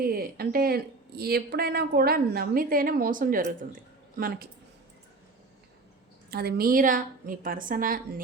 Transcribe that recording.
అంటే ఎప్పుడైనా కూడా నమ్మితేనే మోసం జరుగుతుంది మనకి. అది మీరా, మీ పర్సనా?